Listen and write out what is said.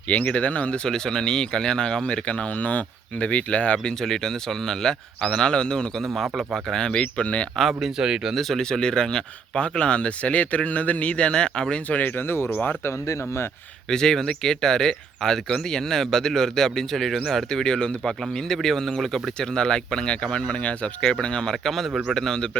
என்கிட்ட தானே வந்து சொல்லி சொன்ன, நீ கல்யாணம் ஆகாமல் இருக்க நான் இன்னும் இந்த வீட்டில் அப்படின்னு சொல்லிட்டு வந்து சொன்னேன்ல, அதனால் வந்து உனக்கு வந்து மாப்பிள்ளை பார்க்குறேன், வெயிட் பண்ணு அப்படின்னு சொல்லிட்டு வந்து சொல்லிடுறாங்க. பார்க்கலாம், அந்த சிலையை திருடினது நீ தானே அப்படின்னு சொல்லிட்டு வந்து ஒரு வார்த்தை வந்து நம்ம விஜய் வந்து கேட்டார். அதுக்கு வந்து என்ன பதில் வருது அப்படின்னு சொல்லிட்டு வந்து அடுத்த வீடியோவில் வந்து பார்க்கலாம். இந்த வீடியோ வந்து உங்களுக்கு பிடிச்சிருந்தா லைக் பண்ணுங்கள், கமெண்ட் பண்ணுங்கள், சப்ஸ்கிரைப் பண்ணுங்கள். மறக்காம அந்த பெல் பட்டனை வந்து.